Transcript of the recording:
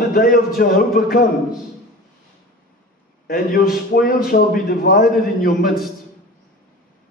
The day of Jehovah comes, and your spoil shall be divided in your midst.